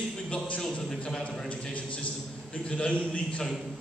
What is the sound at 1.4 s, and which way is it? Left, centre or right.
A man's voice, left.